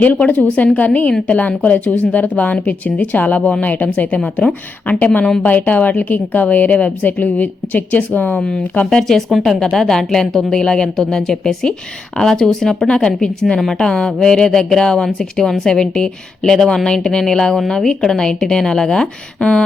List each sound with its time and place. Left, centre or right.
0.0 s a woman's voice: left
8.4 s a woman's voice: centre